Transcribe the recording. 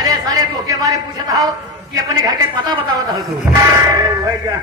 अरे साले, तू के बारे में पूछत हो कि अपने घर के पता बतावत हो तू? अरे वही।